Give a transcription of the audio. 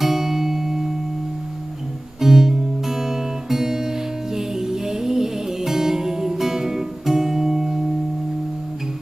Yeah.